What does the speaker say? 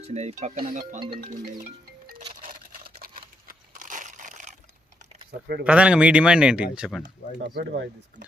వచ్చినాయి, పక్కనగా పందులు ఉన్నాయి. ప్రధానంగా మీ డిమాండ్ ఏంటి చెప్పండి.